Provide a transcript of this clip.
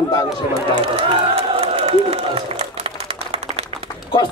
जनताको सेवक भएपछि।